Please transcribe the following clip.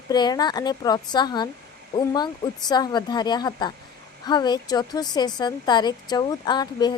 પ્રેરણા અને પ્રોત્સાહન, ઉમંગ, ઉત્સાહ વધાર્યા હતા. હવે ચોથું સેશન તારીખ 14/8.